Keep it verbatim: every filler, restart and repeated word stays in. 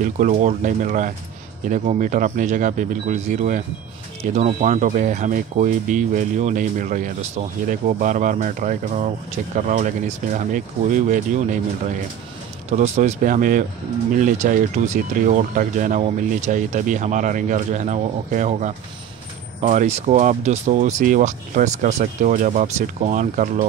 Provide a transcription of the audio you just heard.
बिल्कुल वोल्ट नहीं मिल रहा है। ये देखो मीटर अपनी जगह पे बिल्कुल ज़ीरो है। ये दोनों पॉइंटों पे हमें कोई भी वैल्यू नहीं मिल रही है दोस्तों। ये देखो बार बार मैं ट्राई कर रहा हूँ, चेक कर रहा हूँ, लेकिन इसमें हमें कोई वैल्यू नहीं मिल रही है। तो दोस्तों इस पर हमें मिलनी चाहिए टू से थ्री वोल्ट तक जो है ना वो मिलनी चाहिए, तभी हमारा रिंगर जो है ना वो ओके होगा। और इसको आप दोस्तों उसी वक्त प्रेस कर सकते हो जब आप सेट को ऑन कर लो।